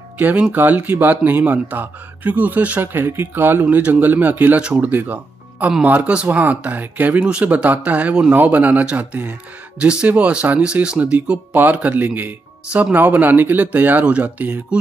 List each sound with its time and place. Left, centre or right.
0.2 s speech: centre